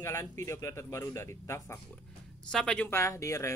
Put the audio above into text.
Ketinggalan video-video terbaru dari Tafakur. Sampai jumpa di.